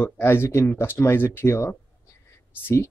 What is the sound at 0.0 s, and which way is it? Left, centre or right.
Speech, left.